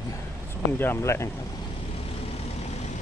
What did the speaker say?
ช่วงยามแลงครับ